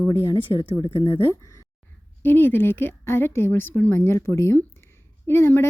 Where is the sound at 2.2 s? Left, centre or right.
Left.